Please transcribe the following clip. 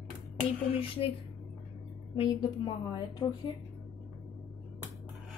Мій помічник мені допомагає трохи.